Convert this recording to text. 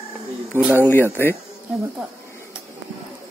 Pulang lihat, eh. Ya, Bapak.